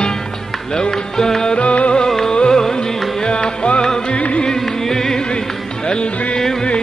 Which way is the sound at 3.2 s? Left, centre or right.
Left.